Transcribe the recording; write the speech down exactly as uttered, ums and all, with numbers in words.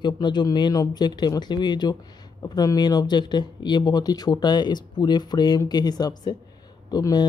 कि अपना जो मेन ऑब्जेक्ट है, मतलब ये जो अपना मेन ऑब्जेक्ट है ये बहुत ही छोटा है इस पूरे फ्रेम के हिसाब से। तो मैं।